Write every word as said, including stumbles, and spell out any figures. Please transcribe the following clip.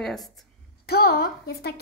Jest? To jest taki.